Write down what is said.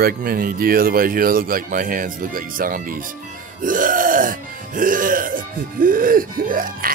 Recommend you do, otherwise you'll look like my hands look like zombies.